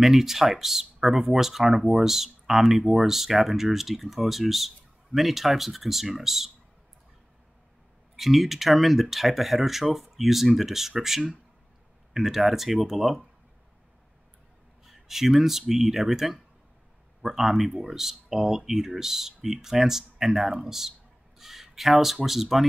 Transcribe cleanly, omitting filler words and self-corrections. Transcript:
Many types: herbivores, carnivores, omnivores, scavengers, decomposers, many types of consumers. Can you determine the type of heterotroph using the description in the data table below? Humans, we eat everything. We're omnivores, all eaters. We eat plants and animals. Cows, horses, bunnies.